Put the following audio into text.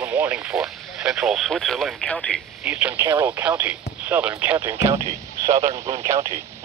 Warning for Central Switzerland County, Eastern Carroll County, Southern Kenton County, Southern Boone County,